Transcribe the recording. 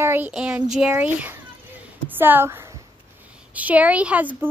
And Jerry. So Sherry has blue.